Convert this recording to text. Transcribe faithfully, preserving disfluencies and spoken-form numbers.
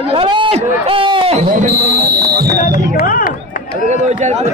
दो चार।